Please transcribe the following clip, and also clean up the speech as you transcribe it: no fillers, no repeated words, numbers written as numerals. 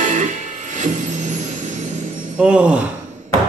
Oh.